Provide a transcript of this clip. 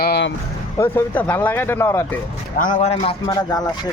ওই ছবিটা ভাল লাগাইতে নরাতে। রাঙা ঘরে মাছ মারা জাল আছে।